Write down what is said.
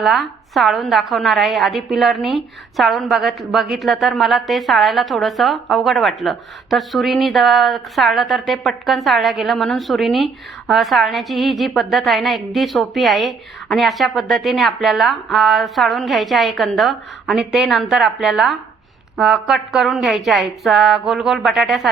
साळून दाखवणार आहे. आधी पिलरनी साळून बघितलं तर मला ते साळायला थोडंसं अवघड वाटलं, तर सुरीनी साळलं तर ते पटकन साळल्या गेलं. म्हणून सुरीनी साळण्याची ही जी पद्धत आहे ना, अगदी सोपी आहे. आणि अशा पद्धतीने आपल्याला साळून घ्यायचे आहे कंद आणि ते नंतर आपल्याला कट करून घ्यायचे आहे गोल गोल बटाट्यासारखे.